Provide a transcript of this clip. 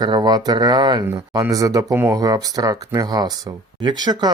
Керувати реально, а не за допомогою абстрактних гасел. Якщо